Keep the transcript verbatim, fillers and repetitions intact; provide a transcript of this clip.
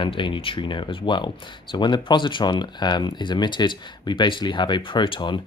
And a neutrino as well. So when the positron um, is emitted, we basically have a proton.